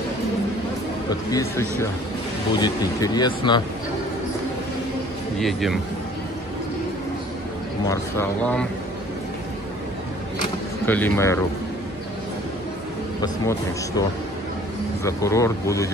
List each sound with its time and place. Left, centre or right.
1.3 s speech: centre
5.4 s speech: centre
7.9 s speech: centre
10.9 s speech: centre
13.2 s speech: centre
15.0 s speech: centre